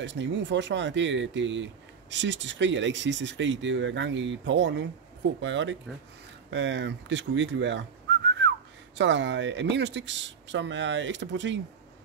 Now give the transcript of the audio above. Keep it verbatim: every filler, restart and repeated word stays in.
Af immunforsvaret, det er det sidste skrig, eller ikke sidste skrig, det er jo i gang i et par år nu. Probiotic. Ja. Øh, det skulle virkelig være. Så er der Aminosticks, som er ekstra protein.